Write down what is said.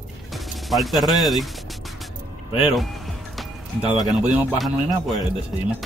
Parte ready, pero dado que no pudimos bajar ni nada, pues decidimos.